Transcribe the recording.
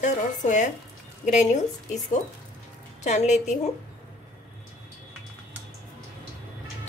और soya granules इसको छान लेती हूँ।